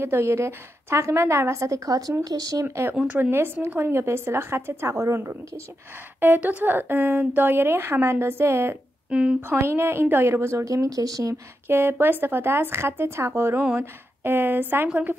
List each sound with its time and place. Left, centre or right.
0.0 s a woman's voice: right
2.6 s a woman's voice: right
6.2 s a woman's voice: right
9.1 s speech: centre
9.5 s a woman's voice: right
10.6 s speech: right
11.6 s a woman's voice: right